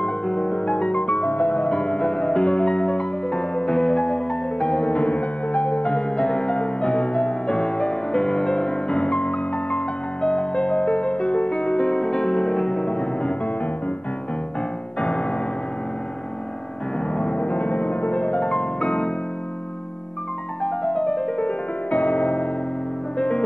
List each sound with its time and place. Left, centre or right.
0.0 s music: left
15.0 s music: left
17.2 s music: left
20.6 s music: centre
21.9 s electric piano: left
23.1 s music: left